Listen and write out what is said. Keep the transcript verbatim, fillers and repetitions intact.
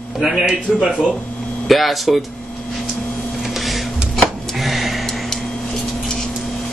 Ruim jij je troep even op? Ja, is goed.